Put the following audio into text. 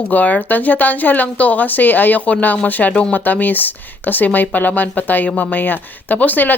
Sugar. Tansya-tansya lang to kasi ayaw ko nang masyadong matamis kasi may palaman pa tayo mamaya. Tapos nilagay